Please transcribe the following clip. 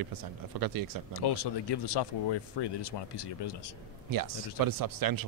I forgot the exact number. Oh, so they give the software away free. They just want a piece of your business. Yes, but a substantial